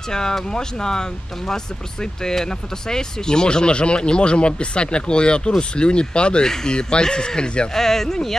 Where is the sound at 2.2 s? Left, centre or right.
Left.